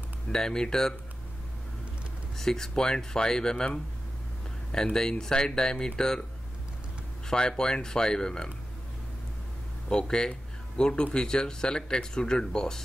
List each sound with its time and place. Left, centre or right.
0.3 s speech: centre
2.3 s speech: centre
4.9 s speech: centre
7.2 s speech: centre
9.8 s speech: centre